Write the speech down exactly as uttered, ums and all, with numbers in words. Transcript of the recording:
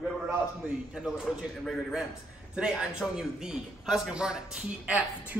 We have hundred dollars from the ten dollar oil change and regulated rims. Today I'm showing you the Husqvarna T F two.